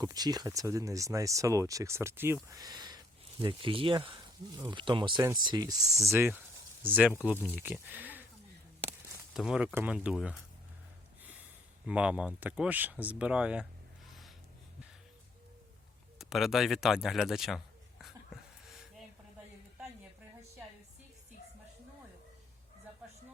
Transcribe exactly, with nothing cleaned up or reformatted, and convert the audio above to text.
Купчиха — це один із найсолодших сортів, які є, в тому сенсі з зем клубніки. Тому рекомендую. Мама також збирає. Передай вітання глядачам. Я їм передаю вітання, пригощаю всіх, всіх смачною, запашною.